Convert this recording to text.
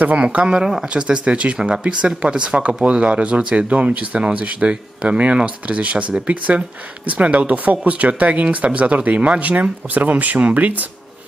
Observăm o cameră, aceasta este de 5 megapixel, poate să facă poză la rezoluție de 2592 pe 1936 de pixeli, dispune de autofocus, geotagging, stabilizator de imagine, observăm și un blitz.